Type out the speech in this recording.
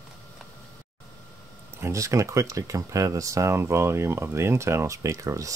I'm just going to quickly compare the sound volume of the internal speaker of the